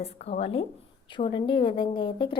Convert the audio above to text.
చేసుకోవాలి. చూడండి, ఈ విధంగా అయితే.